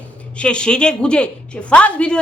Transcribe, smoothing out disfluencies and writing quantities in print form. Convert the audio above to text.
সে সেজে গুজে সে first video.